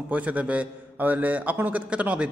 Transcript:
ପଇସା ଦେବେ। ଆଉ ହେଲେ ଆପଣଙ୍କୁ କେତେ କେତେ ଟଙ୍କା ଦେଇଥିଲେ?